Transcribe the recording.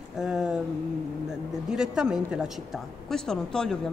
Direttamente la città. Questo non toglie ovviamente.